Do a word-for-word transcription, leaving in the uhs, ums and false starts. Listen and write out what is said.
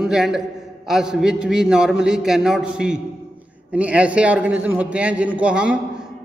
And us which we normally can not see, यानी ऐसे organism होते हैं जिनको हम।